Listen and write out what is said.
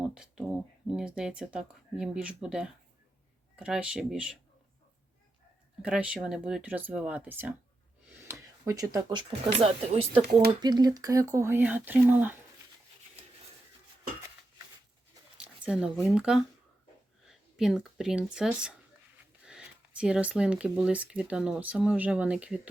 От, то, мені здається, так їм більш буде краще, більш краще вони будуть розвиватися. Хочу також показати ось такого підлітка, якого я отримала. Це новинка Pink Princess. Ці рослинки були з квітоносами, вже вони квітують.